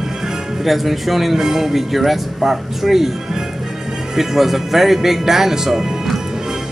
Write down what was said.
It has been shown in the movie Jurassic Park 3. It was a very big dinosaur.